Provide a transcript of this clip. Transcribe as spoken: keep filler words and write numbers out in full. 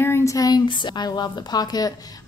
Tanks. I love the pocket.